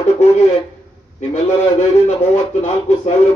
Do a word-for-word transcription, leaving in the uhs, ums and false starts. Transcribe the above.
ಮಠಕ್ಕೆ ಹೋಗಿ ನಿಮ್ಮೆಲ್ಲರ ಧೈರ್ಯದಿಂದ ಮೂವತ್ತ್ ನಾಲ್ಕು ಸಾವಿರ.